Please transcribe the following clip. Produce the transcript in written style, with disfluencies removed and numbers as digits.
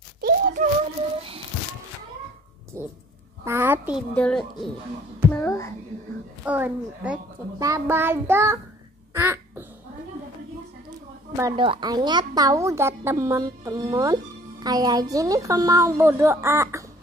Tidur. Kita tidur itu untuk kita berdoa. Berdoanya tahu gak teman-teman? Kayak gini kalau mau berdoa.